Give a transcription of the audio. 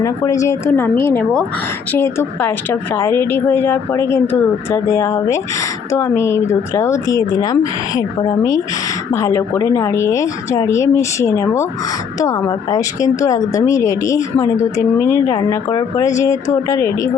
করে যেহেতু নামিয়ে নেব, সেহেতু পায়েসটা প্রায় রেডি হয়ে যাওয়ার পরে কিন্তু দুধটা দেওয়া হবে। তো আমি এই দুধটাও দিয়ে দিলাম। এরপর আমি ভালো করে নাড়িয়ে চাড়িয়ে মিশিয়ে নেব। তো আমার পায়েস কিন্তু একদমই রেডি, মানে 2-3 মিনিট রান্না করার পরে যেহেতু ওটা রেডি।